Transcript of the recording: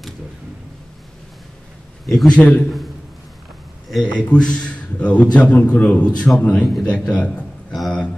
21 উদযাপন কোনো উৎসব নয়, এটা একটা।